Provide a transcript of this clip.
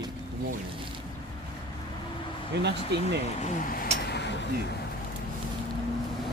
구멍이네. 여기 낚싯대 있네. 예.